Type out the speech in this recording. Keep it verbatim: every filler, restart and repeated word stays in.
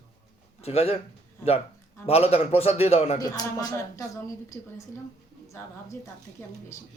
ঠিক আছে, যাক, ভালো থাকেন। প্রসাদ দিয়ে দাও ওনাকে। আর আমার একটা জমি বিক্রি করেছিলাম, যা ভাবছি তার থেকে আমি বেশি।